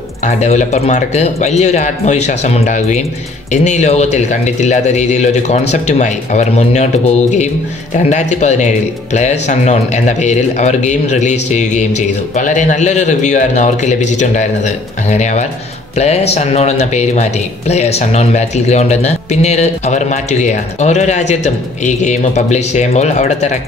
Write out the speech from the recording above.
ആ ഡെവലപ്പർമാർക്ക് വലിയൊരു ആത്മവിശ്വാസം ഉണ്ടാകുകയും ഇന്ന് ഈ ലോകത്തിൽ കണ്ടിട്ടില്ലാത്ത രീതിയിലൊരു കോൺസെപ്റ്റുമായി അവർ മുന്നോട്ട് പോവുകയും 2017 പ്ലെയേഴ്സ് അൺനോൺ എന്ന പേരിൽ അവർ ഗെയിം റിലീസ് ചെയ്യുകയും ചെയ്തു. വളരെ നല്ലൊരു റിവ്യൂ ആയിരുന്നു അവർക്ക് ലഭിച്ചിട്ടുണ്ടായിരുന്നത്. അങ്ങനെ അവർ പ്ലെയേഴ്സ് അൺനോൺ എന്ന പേര് മാറ്റി പ്ലെയേഴ്സ് അൺനോൺ ബാറ്റിൽ ഗ്രൗണ്ട് എന്ന് പിന്നീട് അവർ മാറ്റുകയാണ്. ഓരോ രാജ്യത്തും ഈ ഗെയിം പബ്ലിഷ് ചെയ്യുമ്പോൾ അവിടുത്തെ